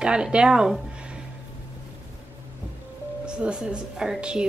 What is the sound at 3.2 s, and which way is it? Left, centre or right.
Speech, right.